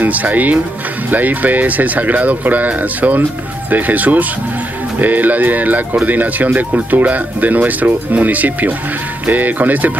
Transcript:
Saín, la IPS Sagrado Corazón de Jesús, la Coordinación de Cultura de nuestro municipio. Con este